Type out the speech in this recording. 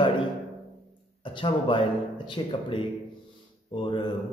गाड़ी, अच्छा मोबाइल, अच्छे कपड़े और।